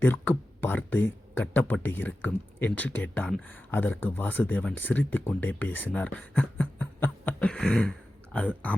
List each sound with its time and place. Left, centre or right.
0.0 s speech: centre